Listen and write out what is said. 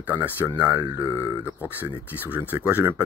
International de proxénétisme ou je ne sais quoi. J'ai même pas